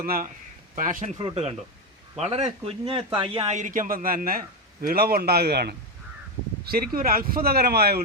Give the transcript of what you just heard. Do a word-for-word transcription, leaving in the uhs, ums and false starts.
Passion fruit കണ്ടു. വളരെ കുഞ്ഞ് തയ്യായിരിക്കുമ്പം തന്നെ വിളവുണ്ടാകുകയാണ്. ശരിക്കും ഒരു അത്ഭുതകരമായ.